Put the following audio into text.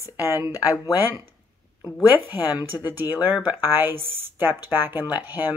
And I went with him to the dealer, but I stepped back and let him